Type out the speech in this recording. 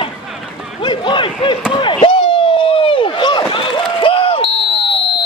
We play! We play! Woo! Woo!